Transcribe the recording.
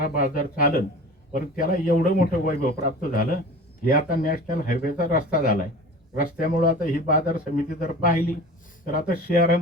हा बाजार चालल, पण त्याला एवढं मोठं वैभव प्राप्त झालं. हे आता नॅशनल हायवेचा रस्ता झालाय. रस्त्यामुळं आता ही बाजार समिती जर पाहिली तर आता शहरा.